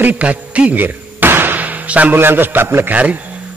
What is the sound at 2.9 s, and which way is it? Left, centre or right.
Speech, right.